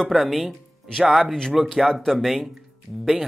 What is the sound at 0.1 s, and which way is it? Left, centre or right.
Speech, centre.